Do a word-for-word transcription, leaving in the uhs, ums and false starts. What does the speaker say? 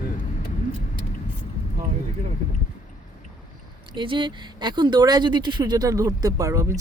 এই যে এখন দৌড়ায় যদি একটু সূর্যটা ধরতে পারো আমি।